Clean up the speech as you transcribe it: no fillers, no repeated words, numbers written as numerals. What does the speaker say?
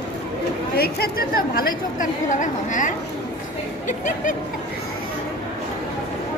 এই ক্ষেত্রে তো ভালোই চোখ কান খোলা রাখো। হ্যাঁ।